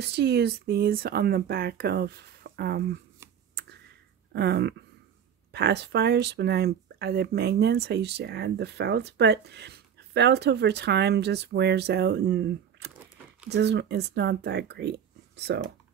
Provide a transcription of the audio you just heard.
Used to use these on the back of pacifiers when I added magnets. I used to add the felt, but felt over time just wears out and it's not that great. So.